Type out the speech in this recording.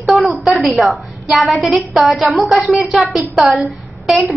तोंड उत्तर दिलं. या व्यतिरिक्त जम्मू काश्मीरच्या पित्तल टेंट.